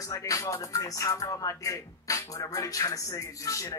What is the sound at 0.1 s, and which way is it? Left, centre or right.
Speech, left.